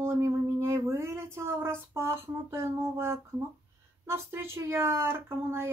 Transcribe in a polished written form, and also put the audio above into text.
Мимо меня и вылетела в распахнутое новое окно навстречу яркому.